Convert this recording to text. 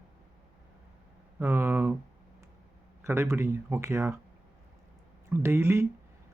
கடைப்பிடிங்க. ஓகேயா? டெய்லி.